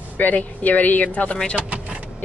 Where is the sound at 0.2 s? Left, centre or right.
Left.